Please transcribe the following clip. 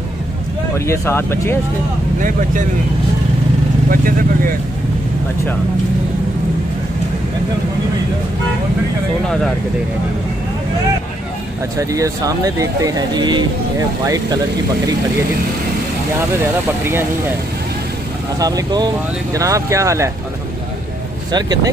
और ये सात बच्चे हैं इसके? नहीं, बच्चे नहीं, बच्चे से बगैर। अच्छा, 16,000 के दे रहे हैं जी। अच्छा जी, ये सामने देखते हैं जी, ये वाइट कलर की बकरी खड़ी है जी। यहाँ पे ज़्यादा बकरियाँ ही हैं। अस्सलाम वालेकुम जनाब, क्या हाल है सर? कितने?